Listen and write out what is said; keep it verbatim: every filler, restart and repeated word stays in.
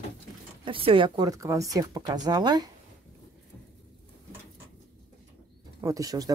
Ну все, я коротко вам всех показала. Вот еще.